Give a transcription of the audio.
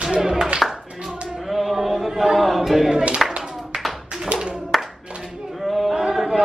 Throw the ball, baby. 2, 3, throw the ball.